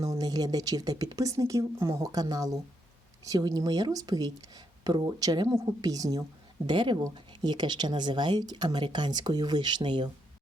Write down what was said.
Шановних глядачів та підписників мого каналу. Сьогодні моя розповідь про черемуху пізню, дерево, яке ще називають американською вишнею.